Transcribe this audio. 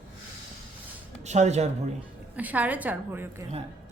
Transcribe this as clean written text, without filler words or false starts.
4.5 ভরি। 4.5 ভরি, ওকে। হ্যাঁ।